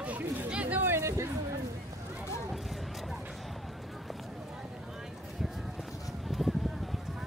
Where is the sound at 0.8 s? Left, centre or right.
Right.